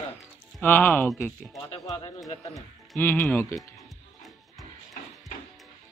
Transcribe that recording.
ఆహా, okay okay. పోతే పోతాయని వదిలేస్తాను నేను. Okay okay.